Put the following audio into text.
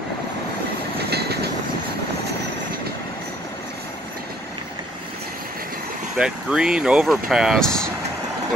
That green overpass.